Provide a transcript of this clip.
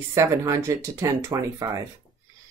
700 to 1025.